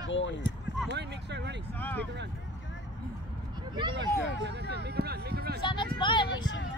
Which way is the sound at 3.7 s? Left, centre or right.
Centre.